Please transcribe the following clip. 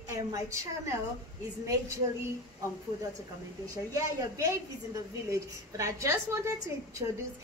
And my channel is majorly on product recommendation. Yeah, your baby's in the village, but I just wanted to introduce